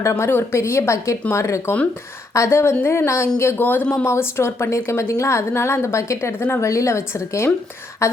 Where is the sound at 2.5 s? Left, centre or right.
Left.